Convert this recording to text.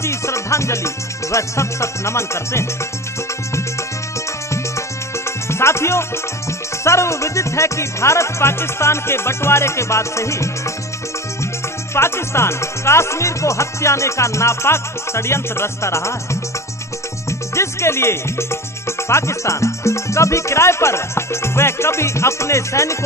श्रद्धांजलि व सत सत नमन करते हैं। साथियों, सर्वविदित है कि भारत पाकिस्तान के बंटवारे के बाद से ही पाकिस्तान कश्मीर को हत्याने का नापाक षड्यंत्र रचता रहा है, जिसके लिए पाकिस्तान कभी किराए पर व कभी अपने सैनिकों।